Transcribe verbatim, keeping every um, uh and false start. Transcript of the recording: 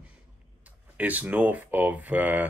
It's north of uh,